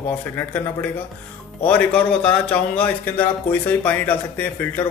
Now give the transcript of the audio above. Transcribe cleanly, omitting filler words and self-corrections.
Power से connect करना पड़ेगा। और एक और बताना चाहूँगा, इसके अंदर आप कोई सा भी पानी डाल सकते हैं, फिल्टर।